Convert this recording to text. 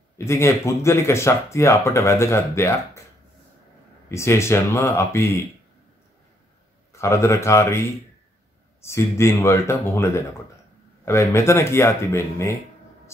ඉතින් මේ පුද්ගලික ශක්තිය අපට වැදගත් දෙයක්. විශේෂයෙන්ම අපි කරදරකාරී සිද්ධීන් වලට මුහුණ දෙනකොට. හැබැයි මෙතන කියා තිබෙන්නේ.